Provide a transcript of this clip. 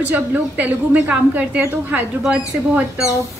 जब लोग तेलुगु में काम करते हैं तो हैदराबाद से बहुत